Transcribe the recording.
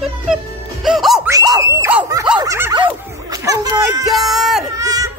Oh, oh, oh, oh, oh, oh my God!